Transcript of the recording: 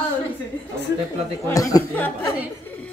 A usted platicó yo también.